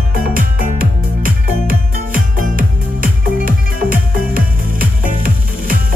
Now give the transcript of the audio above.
(no speech)